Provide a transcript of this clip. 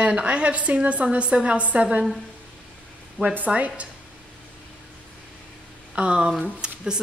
And I have seen this on the Sew House 7 website. This